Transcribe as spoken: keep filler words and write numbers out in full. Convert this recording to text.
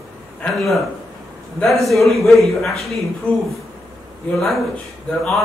and learn. And that is the only way you actually improve your language. There are